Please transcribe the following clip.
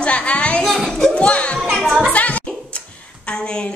Is that I? What? And then.